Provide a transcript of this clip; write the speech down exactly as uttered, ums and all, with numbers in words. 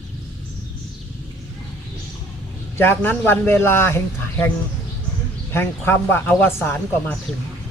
จากนั้นวันเวลาแห่งแห่ง แห่งความว่าอวสานก็มาถึง